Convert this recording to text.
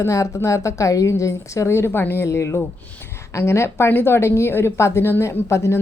നേരത്തെ നേരത്തെ കഴിയും ചെയ്യും, ചെറിയൊരു പണിയല്ലേ ഉള്ളൂ. അങ്ങനെ പണി തുടങ്ങി ഒരു 11.